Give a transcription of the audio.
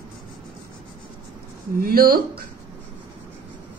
Look.